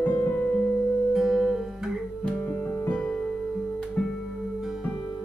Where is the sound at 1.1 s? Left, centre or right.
Centre.